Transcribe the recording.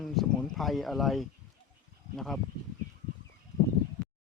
สมุนไพรอะไร นะครับ